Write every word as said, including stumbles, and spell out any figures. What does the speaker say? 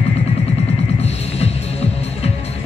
(no speech)